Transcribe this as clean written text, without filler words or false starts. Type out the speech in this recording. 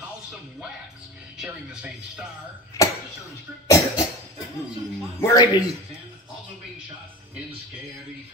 House of Wax, sharing the same star, producer and script, More also being shot in scary.